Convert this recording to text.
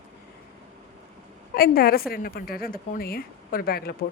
இந்த அரசர் என்ன பண்ணுறாரு, அந்த பூனையை ஒரு பேக்கில் போட்டு.